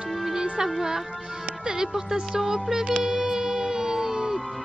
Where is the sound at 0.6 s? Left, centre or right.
Centre.